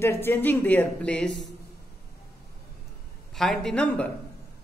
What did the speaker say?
Interchanging their place, find the number.